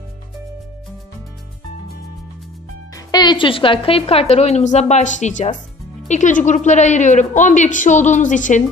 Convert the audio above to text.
Evet çocuklar, kayıp kartlar oyunumuza başlayacağız. İlk önce gruplara ayırıyorum. 11 kişi olduğunuz için